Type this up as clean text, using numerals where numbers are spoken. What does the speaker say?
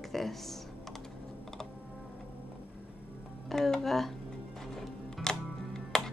This over.